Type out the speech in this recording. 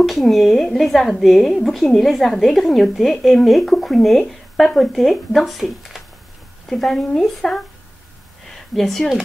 Bouquiner, lézarder, bouquiner, lézarder, grignoter, aimer, coucouner, papoter, danser. C'est pas mimi ça? Bien sûr, il